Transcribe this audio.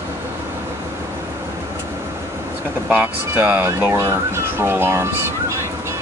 It's got the boxed lower control arms.